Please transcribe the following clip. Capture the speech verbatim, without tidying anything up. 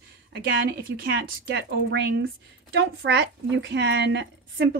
Again, if you can't get O-rings, don't fret. You can simply